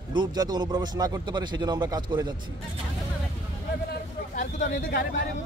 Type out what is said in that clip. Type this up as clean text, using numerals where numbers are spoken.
Group যাতে অনুপ্রবেশ না করতে পারে সেজন্য আমরা কাজ করে যাচ্ছি।